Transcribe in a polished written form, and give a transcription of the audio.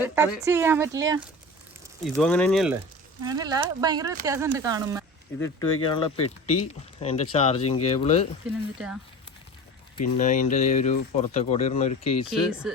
Touch ചെയ്യാൻ പറ്റില്ല. ഇതും അങ്ങനെ തന്നെയല്ലേ? അങ്ങനെയല്ല, ഭയങ്കര വ്യത്യാസമുണ്ട് കാണുമ്പോ. ഇത് ഇട്ട് വെക്കാനുള്ള പെട്ടി, അതിന്റെ ചാർജിങ് കേബിള്, പിന്നെന്തിട്ടാ? പിന്നെ അതിന്റെ ഒരു പുറത്തെ കൂടെ ഇടുന്ന ഒരു കേസ്.